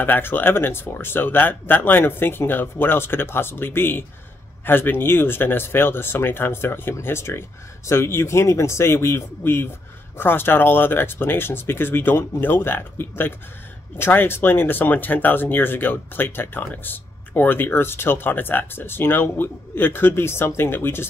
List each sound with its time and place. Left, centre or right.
0.0 s speech: left